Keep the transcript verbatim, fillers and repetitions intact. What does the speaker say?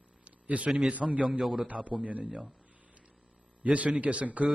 예수님이 성경적으로 다 보면은요, 예수님께서는 그